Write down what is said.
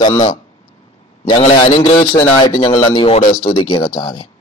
തന്ന് ഞങ്ങളെ അനുഗ്രഹിച്ചതിനായിട്ട് ഞങ്ങൾ നന്ദിയോട് സ്തുതിക്കുക കർത്താവേ.